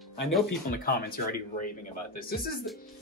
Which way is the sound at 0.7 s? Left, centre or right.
Left.